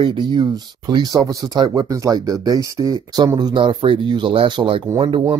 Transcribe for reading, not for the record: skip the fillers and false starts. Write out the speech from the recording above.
To use police officer type weapons like the day stick, someone who's not afraid to use a lasso like Wonder Woman.